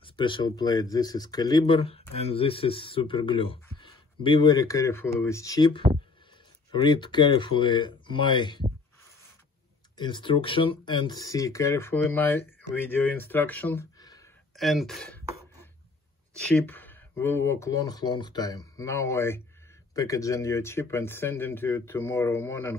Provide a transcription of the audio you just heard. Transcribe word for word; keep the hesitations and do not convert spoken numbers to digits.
Special plate. This is Caliber and this is super glue. Be very careful with chip. Read carefully my instruction and see carefully my video instruction, and chip will work long, long time. Now I packaging your chip and send it to you tomorrow morning.